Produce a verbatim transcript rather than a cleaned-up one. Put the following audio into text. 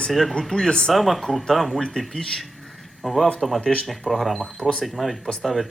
Як готує сама крута мультипіч в автоматичних програмах. Просить навіть поставити.